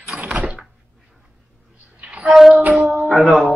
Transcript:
Hello. Hello.